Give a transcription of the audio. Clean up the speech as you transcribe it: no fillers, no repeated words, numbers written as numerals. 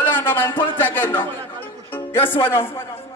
Hold on, man, pull it again now. Guess what now?